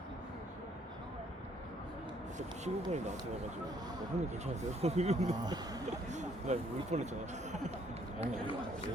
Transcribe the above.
15번이 나한테 와가지고 형님 괜찮으세요? 나 울 뻔했잖아. 아니.